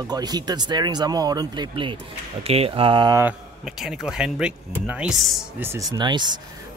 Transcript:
Got heated steering some more, don't play. Okay, mechanical handbrake, nice. This is nice.